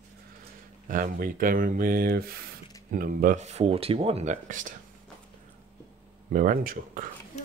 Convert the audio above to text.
And we go in with number 41 next. Miranchuk.